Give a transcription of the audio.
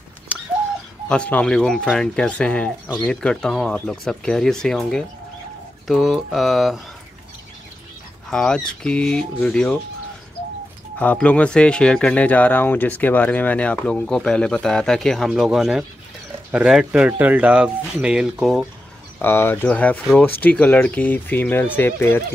अस्सलाम वालेकुम फ्रेंड, कैसे हैं? उम्मीद करता हूँ आप लोग सब खैरियत से होंगे। तो आज की वीडियो आप लोगों से शेयर करने जा रहा हूँ, जिसके बारे में मैंने आप लोगों को पहले बताया था कि हम लोगों ने red turtle Dove mail को जो है फ्रोस्टी कलर की फ़ीमेल से पेयर।